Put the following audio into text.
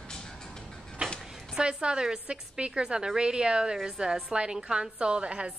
So I saw there was 6 speakers on the radio. There's a sliding console that has